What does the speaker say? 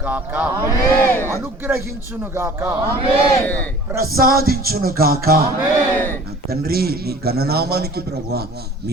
గాక, అనుగ్రహించునుగాక, ప్రసాదించునుగాక. నా తండ్రి, నీ ఘననామానికి ప్రభువా.